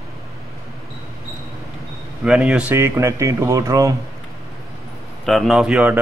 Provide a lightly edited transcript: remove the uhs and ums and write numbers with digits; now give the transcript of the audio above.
When you see connecting to bootrom, turn off your